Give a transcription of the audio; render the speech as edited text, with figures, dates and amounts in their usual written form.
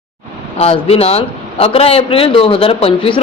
आज दिनांक 11 एप्रिल 2025.